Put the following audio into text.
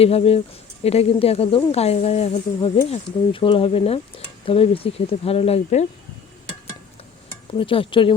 এইভাবে এটা কিন্তু একদম গায়ে গায়ে একদম হবে, একদম ঝোল হবে না, তবে বেশি খেতে ভালো লাগবে। পুরো চচ্চড়ি।